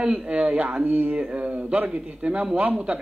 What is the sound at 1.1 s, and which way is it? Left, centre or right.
A man's voice, right.